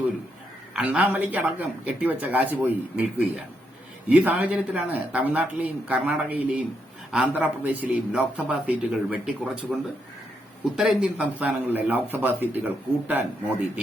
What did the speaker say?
പോലും. അണ്ണാമലയ്ക്കടക്കം കെട്ടിവെച്ച കാശ് പോയി നിൽക്കുകയാണ്. ഈ സാഹചര്യത്തിലാണ് തമിഴ്നാട്ടിലെയും കർണാടകയിലെയും ആന്ധ്രാപ്രദേശിലെയും ലോക്സഭാ സീറ്റുകൾ വെട്ടിക്കുറച്ചുകൊണ്ട് ഉത്തരേന്ത്യൻ സംസ്ഥാനങ്ങളിലെ ലോക്സഭാ സീറ്റുകൾ കൂട്ടാൻ മോദി.